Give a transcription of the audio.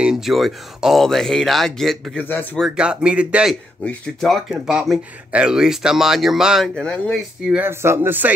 Enjoy all the hate I get because that's where it got me today. At least you're talking about me. At least I'm on your mind. And at least you have something to say.